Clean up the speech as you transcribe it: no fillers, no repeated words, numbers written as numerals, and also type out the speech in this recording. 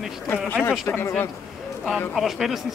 Nicht einverstanden sind. Aber spätestens